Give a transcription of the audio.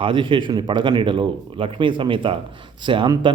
ఆదిశేషుని పడక నీడలో లక్ష్మీ సమేత శాంత.